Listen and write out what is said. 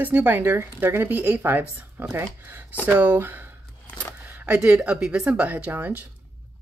This new binder, they're going to be A5s, okay? So I did a Beavis and Butthead challenge.